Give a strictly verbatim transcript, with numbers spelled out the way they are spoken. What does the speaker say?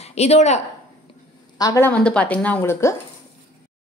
இதோட அகலம் வந்து பார்த்தீங்கன்னா உங்களுக்கு.